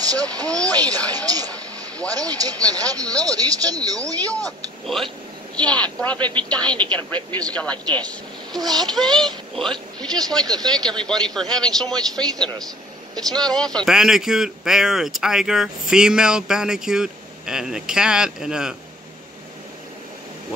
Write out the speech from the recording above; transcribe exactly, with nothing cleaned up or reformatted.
A great idea. Why don't we take Manhattan Melodies to New York? What? Yeah, Broadway'd be dying to get a great musical like this. Broadway? What? We just like to thank everybody for having so much faith in us. It's not often. Bandicoot, bear, a tiger, female bandicoot, and a cat, and a...